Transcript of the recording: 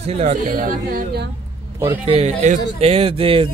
Sí le va a quedar. Porque es de.